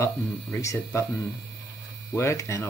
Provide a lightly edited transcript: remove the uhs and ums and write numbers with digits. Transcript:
Reset button work, and